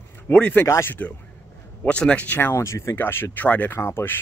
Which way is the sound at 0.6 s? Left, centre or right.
Left.